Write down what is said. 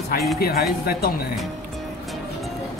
柴鱼片还一直在动呢。